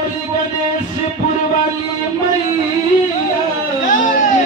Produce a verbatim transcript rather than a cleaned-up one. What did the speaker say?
गणेशपुर वाली मैया।